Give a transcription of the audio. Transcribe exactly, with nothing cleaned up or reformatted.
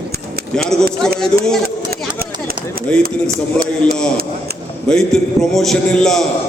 ಯಾರಿಗೋಸ್ಕರ ಇದು? ರೈತನಿಗೆ ಸಂಬಳ ಇಲ್ಲ, ರೈತನ ಪ್ರಮೋಷನ್ ಇಲ್ಲ.